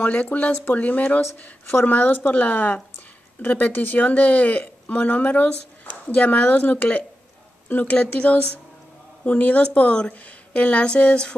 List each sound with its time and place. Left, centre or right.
0.0 s a woman's voice: left